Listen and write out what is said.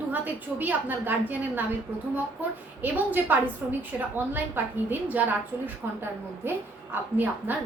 দু হাতের ছবি, আপনার গার্জিয়ানের নামের প্রথম অক্ষর এবং যে পারিশ্রমিক সেটা অনলাইন পাঠিয়ে দিন, যার 48 ঘন্টার মধ্যে আপনি আপনার